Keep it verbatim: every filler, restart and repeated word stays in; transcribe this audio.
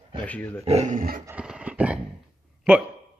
There she is. What?